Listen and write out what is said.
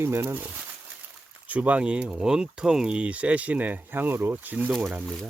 면은 주방이 온통 이 세신의 향으로 진동을 합니다.